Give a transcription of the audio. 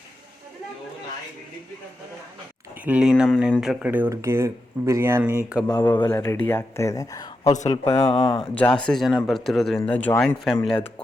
ಇಲ್ಲಿ ನಮ್ಮ ನೆಂಟರ ಕಡೆಯವ್ರಿಗೆ ಬಿರಿಯಾನಿ, ಕಬಾಬ್ ಅವೆಲ್ಲ ರೆಡಿ ಆಗ್ತಾಯಿದೆ. ಅವ್ರು ಸ್ವಲ್ಪ ಜಾಸ್ತಿ ಜನ ಬರ್ತಿರೋದ್ರಿಂದ, ಜಾಯಿಂಟ್ ಫ್ಯಾಮಿಲಿ ಅದಕ್ಕೂ.